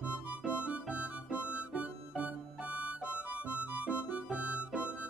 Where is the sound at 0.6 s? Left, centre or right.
Right.